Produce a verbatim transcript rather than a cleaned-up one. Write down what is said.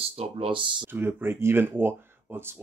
stop loss to the break even, or what's